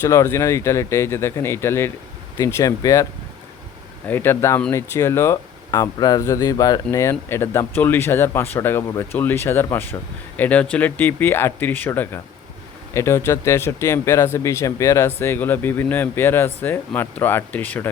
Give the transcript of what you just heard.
হলো অরিজিনাল ইটালিটা, এই যে দেখেন ইটালির 300 এম্পিয়ার। এটার দাম নিচ্ছি হলো আপনার যদি নেন এটার দাম 40,500 টাকা পড়বে, 40,500। এটা হচ্ছে টিপি 3800 টাকা। এটা হচ্ছে 63 এম্পিয়ার আছে, 20 এম্পিয়ার আছে, এগুলো বিভিন্ন এম্পিয়ার আছে, মাত্র 3800 টাকা।